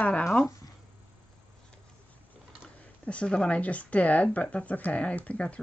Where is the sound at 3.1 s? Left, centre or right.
Left.